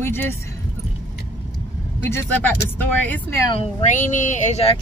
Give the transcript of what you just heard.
We just up at the store. It's now raining, as y'all